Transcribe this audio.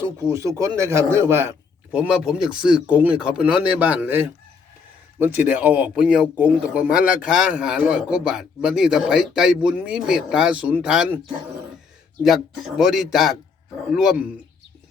สุผู้สุคนนะครับเด้อว่า ผมว่าผมอยากซื้อกรงให้เขาไปนอนในบ้านเลย มันสิได้เอาออกไปเหี่ยวกรงก็ประมาณราคา500 กว่าบาท บัดนี้ถ้าไผใจบุญมีเมตตาสุนทาน อยากบริจาคร่วม